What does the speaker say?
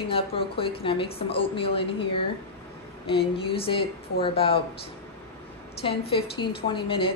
Up real quick, and I make some oatmeal in here and use it for about 10, 15, 20 minutes.